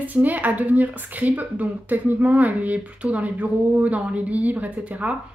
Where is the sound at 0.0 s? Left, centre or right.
Right.